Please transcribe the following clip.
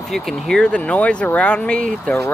If you can hear the noise around me, the